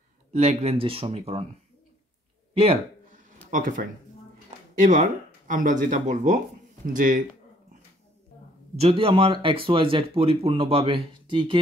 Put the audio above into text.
ল্যাগ্রেঞ্জের সমীকরণ। Clear? Okay, fine. এবার আমরা যেটা বলবো যে যদি আমার x Y Z পরিপূর্ণভাবে টিকে।